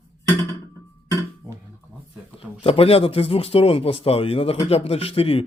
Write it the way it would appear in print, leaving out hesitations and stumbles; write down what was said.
Ой, вона клацає, потому що. Та понятно, ти з двох сторон поставив, її треба хоча б на 4.